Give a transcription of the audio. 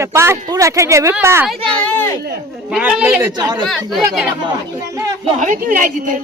પાંચ પૂરા થઈ ગયા વિપા. પાંચ લઈ લે, ચાર જ થયા તારા બાપ. જો હવે કેવી રાજી થઈ.